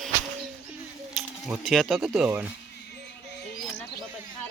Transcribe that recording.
ઓથી હતો કે તું આવવાનો?